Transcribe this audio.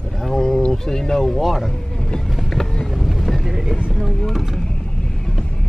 But I don't see no water. There is no water.